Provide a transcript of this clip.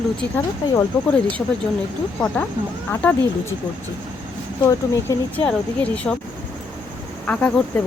লুচি খাবে, তাই অল্প করে ঋষভের জন্য একটু কটা আটা দিয়ে লুচি করছি। তো একটু মেখে নিচ্ছি, আর ওদিকে ঋষভ আঁকা করতে।